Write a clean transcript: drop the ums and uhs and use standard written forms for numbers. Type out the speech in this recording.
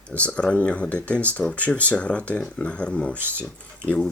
З раннього дитинства вчився грати на гармошці і у